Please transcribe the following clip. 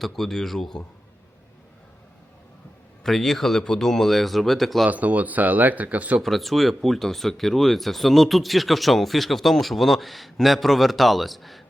Таку двіжуху. Приїхали, подумали, як зробити класно. От ця електрика, все працює, пультом все керується. Все. Ну тут фішка в чому? Фішка в тому, щоб воно не проверталось.